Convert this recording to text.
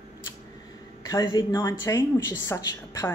COVID-19, which is such a pain.